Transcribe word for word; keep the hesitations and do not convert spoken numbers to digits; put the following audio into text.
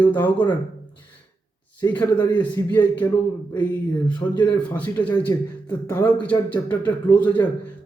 দাহ করার? সেইখানে দাঁড়িয়ে সিবিআই কেন এই সঞ্জয় রায়ের ফাঁসিটা চাইছে? তা তারাও কি চান চ্যাপ্টারটা ক্লোজ হয়ে যাক?